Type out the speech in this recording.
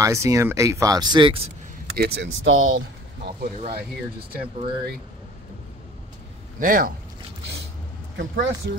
ICM 856. It's installed. I'll put it right here, just temporary. Now, compressor.